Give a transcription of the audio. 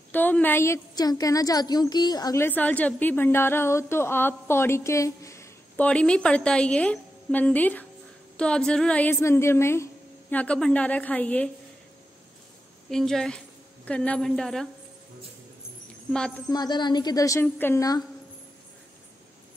तो मैं ये कहना चाहती हूँ कि अगले साल जब भी भंडारा हो तो आप पौड़ी में ही पड़ता है ये मंदिर, तो आप ज़रूर आइए इस मंदिर में, यहाँ का भंडारा खाइए, एंजॉय करना भंडारा, माता रानी के दर्शन करना।